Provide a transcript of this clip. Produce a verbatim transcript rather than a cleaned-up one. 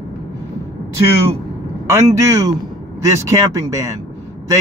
To undo this camping ban.